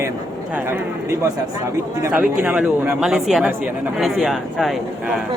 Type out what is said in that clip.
ใช่ ครับนี่บริษัทสาวิตกินา สาวิตกินาบาลูมาเลเซียนะ มาเลเซียนะนำ มาเลเซียใช่ อ่า